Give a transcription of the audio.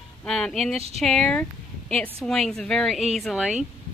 In this chair, it swings very easily.